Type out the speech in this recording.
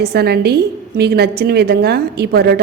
చేశానండి. మీకు నచ్చిన విధంగా ఈ పరోటా.